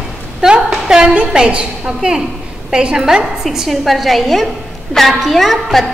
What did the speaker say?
तो turn the page, okay, page number 16 पर जाइए। डाकिया।